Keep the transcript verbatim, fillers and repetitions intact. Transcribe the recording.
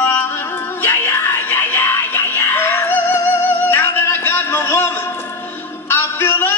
Yeah, yeah, yeah, yeah, yeah, yeah. Now that I got my woman, I feel.